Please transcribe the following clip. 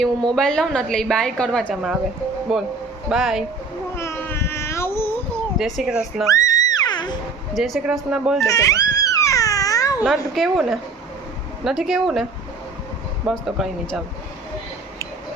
હું મોબાઈલ લઉં ને એટલે એ બાય કરવા જ આમાં આવે. બોલ બાય, જય શ્રી કૃષ્ણ, જય શ્રી કૃષ્ણ બોલ દે પેલા. નથી કેવું ને? નથી કેવું ને? બસ તો કંઈ નહીં, ચાલો.